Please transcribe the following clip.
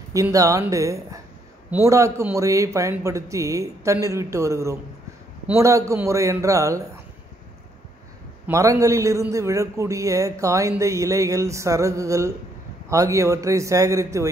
இந்த ஆண்டு மூடாக்கு முறையை பயன்படுத்தி தண்ணீர் விட்டு வருகிறோம். மூடாக்கு முறை என்றால் மரங்களிலிருந்து விழக்கூடிய காய்ந்த இலைகள், சருகுகள் ஆகியவற்றை சேகரித்து.